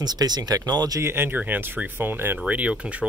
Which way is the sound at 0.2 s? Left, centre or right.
Right.